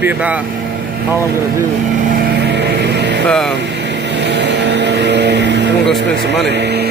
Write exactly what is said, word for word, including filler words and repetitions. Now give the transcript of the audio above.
Be about all I'm gonna do. Um, I'm gonna go spend some money.